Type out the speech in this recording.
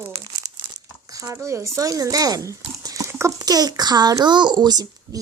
가루 여기 써있는데 컵케이크 가루 50.